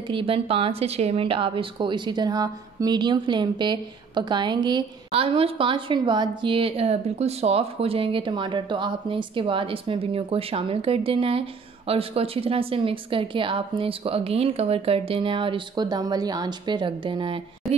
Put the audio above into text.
तकरीबन 5 से 6 मिनट आप इसको इसी तरह मीडियम फ्लेम पे पकाएंगे। आलमोस्ट 5 मिनट बाद ये बिल्कुल सॉफ्ट हो जाएंगे टमाटर। तो आपने इसके बाद इसमें भिंडियों को शामिल कर देना है और उसको अच्छी तरह से मिक्स करके आपने इसको अगेन कवर कर देना है और इसको दम वाली आंच पे रख देना है।